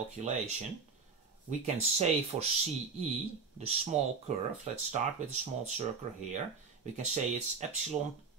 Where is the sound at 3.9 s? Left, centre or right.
Centre.